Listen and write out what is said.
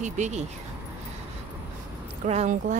Ground glass.